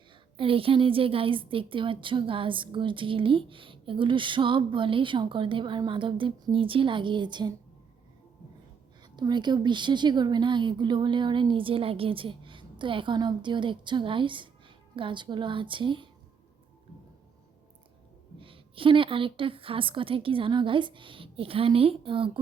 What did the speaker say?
আর এখানে যে গাইস দেখতে পাচ্ছ গাছ গুছগুলি, এগুলো সব বলে শঙ্করদেব আর মাধবদেব নিজে লাগিয়েছেন। তোমরা কেউ বিশ্বাসই করবে না, এগুলো বলে ওরা নিজে লাগিয়েছে। তো এখন অবধিও দেখছো গাইস গাছগুলো আছে। এখানে আরেকটা খাস কথা কি জানো গাইস, এখানে।